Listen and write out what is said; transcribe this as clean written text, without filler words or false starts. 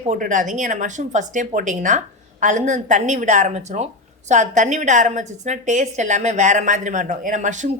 போட்டுடாதீங்க. ஏன்னா மஷ்ரூம் ஃபஸ்ட்டே போட்டிங்கன்னா அதுலேருந்து அந்த தண்ணி விட ஆரம்பிச்சிரும். ஸோ அது தண்ணி விட ஆரம்பிச்சிச்சுன்னா டேஸ்ட் எல்லாமே வேறு மாதிரி மாறும். ஏன்னா மஷ்ரூம்.